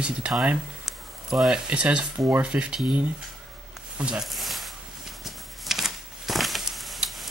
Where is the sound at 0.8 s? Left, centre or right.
Centre.